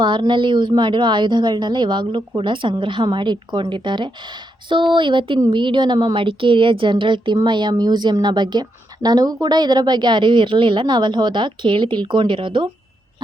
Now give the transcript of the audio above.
ವಾರ್ನಲ್ಲಿ use ಮಾಡಿರೋ ಆಯುಧಗಳನ್ನೆಲ್ಲ ಇವಾಗಲೂ ಕೂಡ ಸಂಗ್ರಹ ಮಾಡಿ ಇಟ್ಕೊಂಡಿದ್ದಾರೆ. ಸೊ ಇವತ್ತಿನ ವಿಡಿಯೋ ನಮ್ಮ ಮಡಿಕೇರಿಯ ಜನರಲ್ ತಿಮ್ಮಯ್ಯ ಮ್ಯೂಸಿಯಂನ ಬಗ್ಗೆ. ನನಗೂ ಕೂಡ ಇದರ ಬಗ್ಗೆ ಅರಿವು ಇರಲಿಲ್ಲ, ನಾವಲ್ಲಿ ಹೋದಾಗ ಕೇಳಿ ತಿಳ್ಕೊಂಡಿರೋದು.